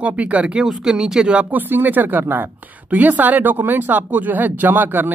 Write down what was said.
Copy करके उसके नीचे जो है आपको सिग्नेचर करना है। तो ये सारे डॉक्यूमेंट्स आपको जो है जमा करने।